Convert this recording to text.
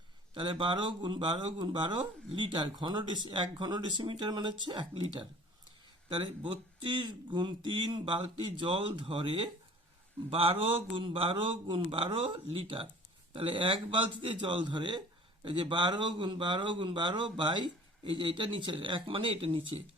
তাহলে 12 গুণ 12 গুণ 12 লিটার, এক ঘন ডেসিমিটার মানে হচ্ছে 1 লিটার। তাহলে 32 গুণ 3 বালতি জল ধরে 12 গুণ 12 গুণ 12 লিটার। তাহলে এক বালতিতে জল ধরে এই যে 12 গুণ 12 গুণ 12 বাই এই যে এটা নিচে, এক মানে এটা নিচে।